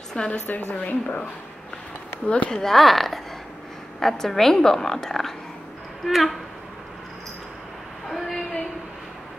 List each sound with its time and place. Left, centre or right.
0.3 s a woman's voice: left
2.2 s speech: left
2.5 s a woman's voice: centre
6.0 s speech: centre
8.1 s a sound: centre